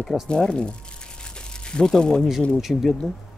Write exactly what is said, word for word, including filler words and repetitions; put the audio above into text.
Красная Армия. До того они жили очень бедно.